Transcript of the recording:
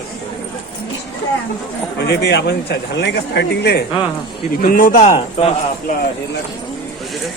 म्हणजे ते आपण झालं नाही का स्टार्टिंगले? हा. इथून नव्हता तो आपला हे ना.